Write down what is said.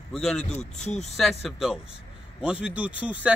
We're gonna do 2 sets of those. Once we do 2 sets